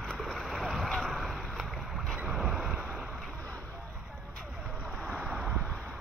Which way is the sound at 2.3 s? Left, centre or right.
Centre.